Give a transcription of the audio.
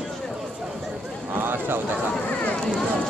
아싸, 오다가.